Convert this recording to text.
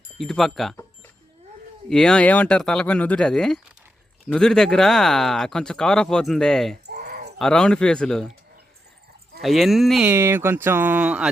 ఇటు పక్క ఏమంటారు తలపై నుదుటి, అది నుదుటి దగ్గర కొంచెం కవర్ అప్ అవుతుంది ఆ రౌండ్ ఫేసులు అవన్నీ కొంచెం. ఆ.